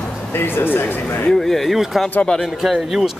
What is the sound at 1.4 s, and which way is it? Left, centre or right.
Speech, centre.